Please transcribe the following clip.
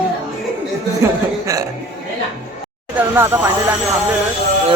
मित्रांनो, आता फायनल आम्ही थांबलेलो आहे.